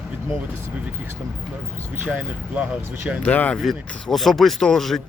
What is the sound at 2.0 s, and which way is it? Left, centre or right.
Speech, centre.